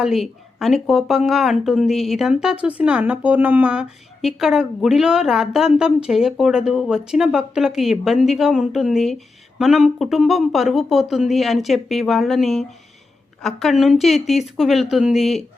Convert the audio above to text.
అని కోపంగా అంటుంది. ఇదంతా చూసిన అన్నపూర్ణమ్మ ఇక్కడ గుడిలో రాద్ధాంతం చేయకూడదు, వచ్చిన భక్తులకి ఇబ్బందిగా ఉంటుంది, మనం కుటుంబం పరువు పోతుంది అని చెప్పి వాళ్ళని అక్కడి నుంచి తీసుకువెళ్తుంది.